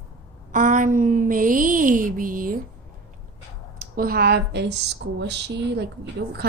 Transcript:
I maybe will have a squishy like video.